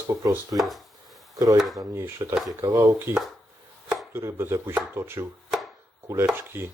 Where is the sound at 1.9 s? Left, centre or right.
Right.